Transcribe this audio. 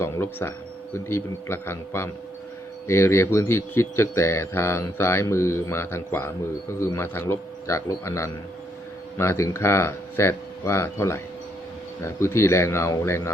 2 ลบ 3 พื้นที่เป็นระฆังคว่ำ area พื้นที่คิดตั้งแต่ทางซ้ายมือมาทางขวามือก็คือมาทางลบจากลบอนันต์ มาถึงค่า z ว่าเท่าไหร่ นะพื้นที่แรงเงา